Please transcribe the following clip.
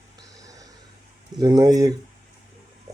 Для неї.